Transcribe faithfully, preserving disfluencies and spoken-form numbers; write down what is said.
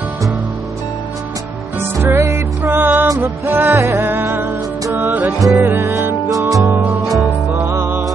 I strayed from the path, but I didn't go far.